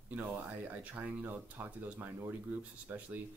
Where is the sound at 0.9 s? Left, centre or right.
Right.